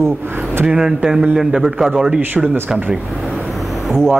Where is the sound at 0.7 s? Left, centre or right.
Centre.